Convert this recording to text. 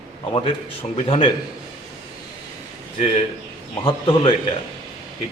আমাদের সংবিধানের যে মাহাত্ম্য হলো এটা।